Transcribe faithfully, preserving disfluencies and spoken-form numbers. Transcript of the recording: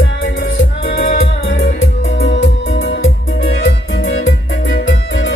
Años, años.